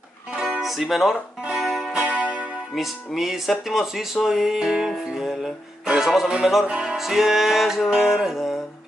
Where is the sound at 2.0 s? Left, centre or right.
Right.